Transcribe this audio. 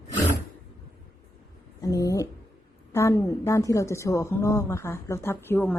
อันนี้ ด้านที่เราจะโชว์ออกข้างนอกนะคะ เราทับคิ้วออกมา